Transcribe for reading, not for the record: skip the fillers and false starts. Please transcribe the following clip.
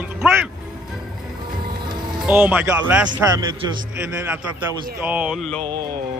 Green! Oh my God, last time it just, and then I thought that was, oh Lord.